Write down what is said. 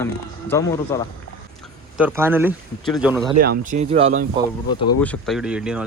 आम्ही जाऊ मोरू, चला. तर फायनली चिड जेवण झाले आमची. चिड आलो आम्ही पावर. बघू शकता इकडे इंडियन.